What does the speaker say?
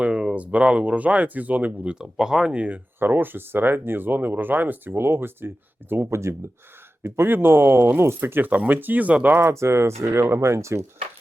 Збирали урожай, ці зони будуть там погані, хороші, середні зони врожайності, вологості і тому подібне. Відповідно, ну, з таких там метіза, да, це з елементів.